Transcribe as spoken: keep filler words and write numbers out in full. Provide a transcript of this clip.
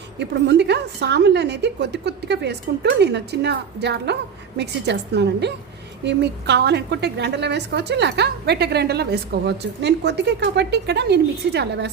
ఇప్పుడు ముందుగా సాములు అనేది కొద్ది కొద్దిగా వేసుకుంటూ నేను చిన్న జార్లో మిక్సీ చేస్తున్నానండి. ఇవి మీకు కావాలనుకుంటే గ్రైండర్లో వేసుకోవచ్చు, లేక వెట్ట గ్రైండర్లో వేసుకోవచ్చు. నేను కొద్దిగా కాబట్టి ఇక్కడ నేను మిక్సీ జార్లో వేస్తున్నాను.